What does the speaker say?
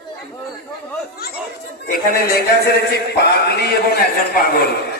এখানে লেখা আছে দেখছি পাগলি এবং একজন পাগল।